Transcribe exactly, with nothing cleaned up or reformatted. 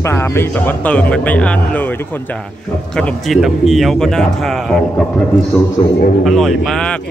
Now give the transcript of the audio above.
ปลาไม่แบบว่าเติมมันไม่อั้นเลยทุกคนจ๋าขนมจีนน้ำเงี้ยวก็น่าทาน กับพระภิกษุสงฆ์องค์ อร่อยมาก